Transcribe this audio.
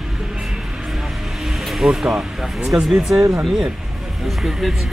Որ կա։ Սկզբից էլ հմի էլ։ Սկզբից։